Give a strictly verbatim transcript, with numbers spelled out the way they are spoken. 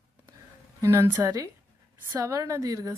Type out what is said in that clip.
ಇನ್ನೊಂದ್ಸಾರಿ, ಸವರ್ಣ ದೀರ್ಘ.